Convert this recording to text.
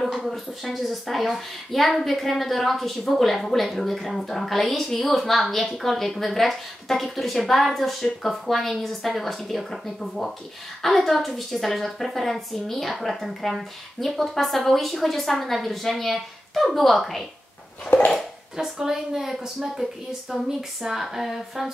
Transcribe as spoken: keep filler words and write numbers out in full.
Po prostu wszędzie zostają. Ja lubię kremy do rąk, jeśli w ogóle, w ogóle nie lubię kremów do rąk, ale jeśli już mam jakikolwiek wybrać, to taki, który się bardzo szybko wchłania i nie zostawia właśnie tej okropnej powłoki. Ale to oczywiście zależy od preferencji. Mi akurat ten krem nie podpasował. Jeśli chodzi o same nawilżenie, to było ok. Teraz kolejny kosmetyk jest to Mixa e,